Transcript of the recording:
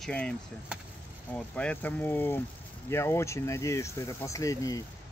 Вот, поэтому я очень надеюсь, что это последний.